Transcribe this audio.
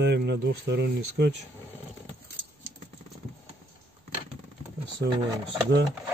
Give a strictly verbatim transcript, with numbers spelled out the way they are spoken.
Ставим на двухсторонний скотч. Засовываем сюда.